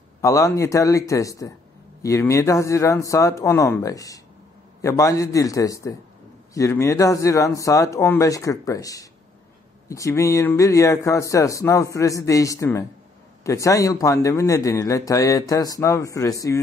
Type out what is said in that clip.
Alan yeterlilik testi 27 Haziran saat 10.15. Yabancı dil testi 27 Haziran saat 15.45. 2021 YKS sınav süresi değişti mi? Geçen yıl pandemi nedeniyle TYT sınav süresi.